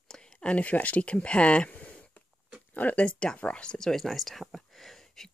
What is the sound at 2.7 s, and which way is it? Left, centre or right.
Speech, left.